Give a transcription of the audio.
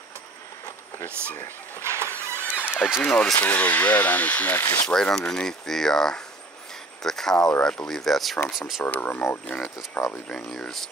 Good sit. I do notice a little red on his neck just right underneath the collar. I believe that's from some sort of remote unit that's probably being used.